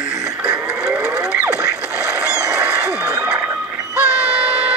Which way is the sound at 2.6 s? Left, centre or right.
Right.